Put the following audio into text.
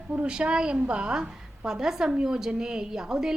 ಪುರುಷ ಎಂಬ ಪದ ಸಂಯೋಜನೆ ಯಾವುದೆಲ್ಲ.